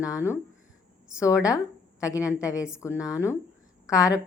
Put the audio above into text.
Soda తగినంత వేసుకున్నాను. కార.